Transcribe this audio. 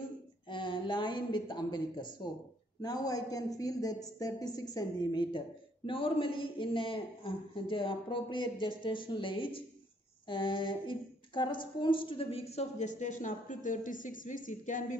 Line with umbilicus. So now I can feel that's 36 centimeter. Normally in a appropriate gestational age, it corresponds to the weeks of gestation up to 36 weeks. It can be